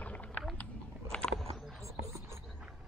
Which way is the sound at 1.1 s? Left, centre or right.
Left.